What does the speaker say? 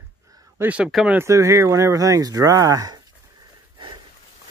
At least I'm coming through here when everything's dry.